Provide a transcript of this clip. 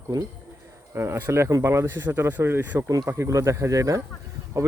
আসলে এখন বাংলাদেশে সচরাচর এই শকুন পাখিগুলো দেখা যায় না।